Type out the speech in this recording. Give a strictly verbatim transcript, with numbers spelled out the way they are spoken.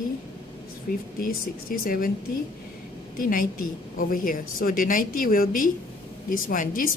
fifty, sixty, seventy, eighty, ninety over here. So the ninety will be this one. This.